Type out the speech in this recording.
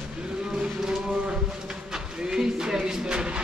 2, 4, 8,